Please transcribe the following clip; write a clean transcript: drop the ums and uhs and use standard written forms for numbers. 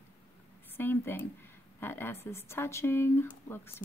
Same thing. That S is touching, looks